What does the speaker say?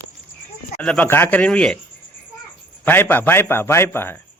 દાદા પા ઘા કરીને વીએ. ભાઈ પા, ભાઈ પા, ભાઈ પા.